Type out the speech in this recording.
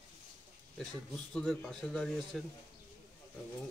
এসে দুস্থদের পাশে দাঁড়িয়েছেন এবং।